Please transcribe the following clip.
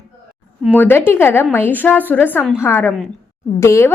మొదటి కథ మహిషాసుర సంహారం. దేవ.